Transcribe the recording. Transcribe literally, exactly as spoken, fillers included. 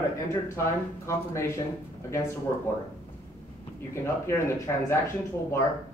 To enter time confirmation against a work order. You can up here in the transaction toolbar.